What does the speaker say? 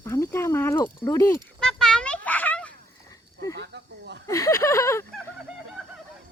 ป้าไม่กล้ามาลูก ดูดิ ป๊าป๊าไม่กล้า ก็กลัว